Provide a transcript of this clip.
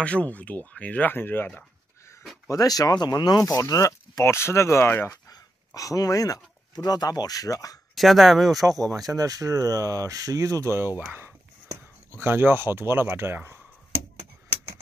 35度，很热很热的。我在想怎么能保持这个呀恒温呢？不知道咋保持。现在没有烧火嘛？现在是11度左右吧，我感觉好多了吧？这样。